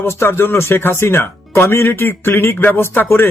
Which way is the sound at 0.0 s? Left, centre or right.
Left.